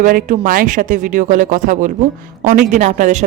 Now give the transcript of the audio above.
এবার একটু মায়ের সাথে ভিডিও কলে কথা বলবো। অনেকদিন আপনাদের সাথে।